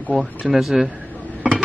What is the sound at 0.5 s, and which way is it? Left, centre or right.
Speech, centre.